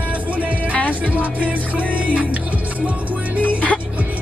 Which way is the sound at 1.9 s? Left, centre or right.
Right.